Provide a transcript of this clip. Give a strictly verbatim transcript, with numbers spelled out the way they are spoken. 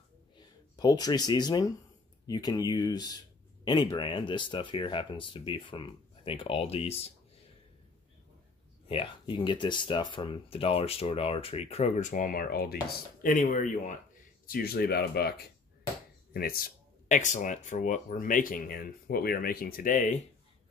Poultry seasoning, you can use any brand. This stuff here happens to be from, I think, Aldi's. Yeah, you can get this stuff from the dollar store, Dollar Tree, Kroger's, Walmart, Aldi's, anywhere you want. It's usually about a buck, and it's excellent for what we're making. And what we are making today